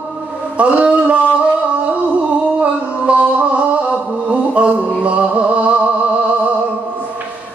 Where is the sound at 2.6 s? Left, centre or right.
Right.